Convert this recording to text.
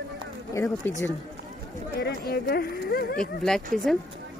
ये देखो पिजन, एक ब्लैक पिजन।